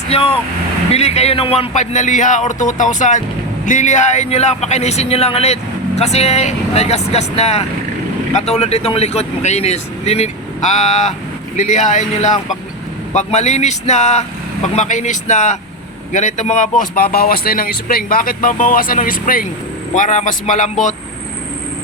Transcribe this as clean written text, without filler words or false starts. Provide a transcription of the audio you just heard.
Nyo, bili kayo ng 1.5 na liha or 2,000. Lilihain nyo lang, pakinisin nyo lang ulit. Kasi may gasgas na. Katulad itong likod, makinis. Lilihain nyo lang. Pag malinis na, pag makinis na, ganito mga boss, babawas tayo ng spring. Bakit babawasan ng spring? Para mas malambot.